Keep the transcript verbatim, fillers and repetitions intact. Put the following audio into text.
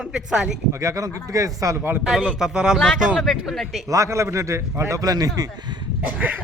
పంపించాలి. ఒక ఎకరం గిఫ్ట్గా ఇస్తారు వాళ్ళ పిల్లలు తరతరాలు మొత్తం లాకర్లో పెట్టుకున్నట్టే. లాకర్లో పెట్టినట్టే వాళ్ళ డబ్బులన్నీ.